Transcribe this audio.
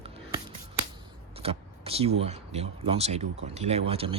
กับขี้วัว เดี๋ยวลองใส่ดูก่อนที่แรกว่าจะไม่